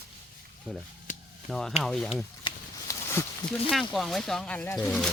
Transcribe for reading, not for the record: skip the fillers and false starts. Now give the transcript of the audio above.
นี่แหละ หน่อห้าวอีหยัง ชุนห้างกองไว้สองอันแล้ว เออ